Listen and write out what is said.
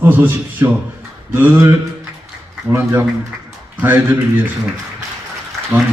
어서 오십시오. 늘 모란장 가요제를 위해서 많은.